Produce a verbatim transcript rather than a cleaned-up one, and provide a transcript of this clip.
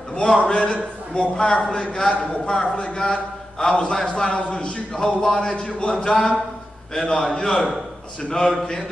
The more I read it, the more powerful it got, the more powerful it got. I was last night, I was gonna shoot the whole lot at you at one time. And, uh, you know, I said, no, can't